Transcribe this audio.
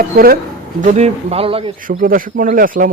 করে যদি ভালো লাগে। সুপ্রিয় দর্শক মণ্ডলী, আসসালামু।